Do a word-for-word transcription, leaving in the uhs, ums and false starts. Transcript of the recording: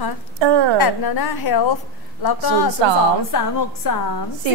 เออ at Nana Health แล้วก็ ศูนย์สอง ศูนย์สอง สามหกสาม